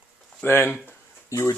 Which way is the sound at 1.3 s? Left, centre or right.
Left.